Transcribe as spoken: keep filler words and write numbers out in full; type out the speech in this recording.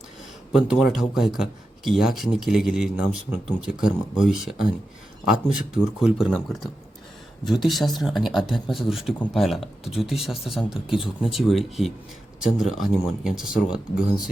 पण तुम्हाला ठाऊक आहे का की या क्षणी केले गेलेले नामस्मरण तुमचे कर्म, भविष्य आणि आत्मशक्तीवर खोल परिणाम करतं? ज्योतिषशास्त्र आणि अध्यात्माचा दृष्टिकोन पाहिला तर ज्योतिषशास्त्र सांगतं की झोपण्याची वेळ ही चंद्र आणि मन यांचा सर्वात गहन.